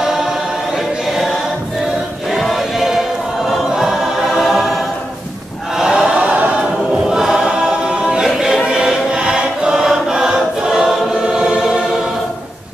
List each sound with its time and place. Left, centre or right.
2.3 s choir: centre
4.4 s choir: centre
5.8 s choir: centre
7.1 s choir: centre